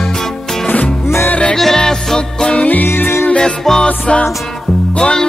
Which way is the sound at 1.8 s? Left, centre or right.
Centre.